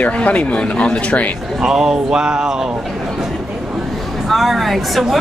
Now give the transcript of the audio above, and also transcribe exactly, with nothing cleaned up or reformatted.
Their honeymoon on the train. Oh, wow. All right, so what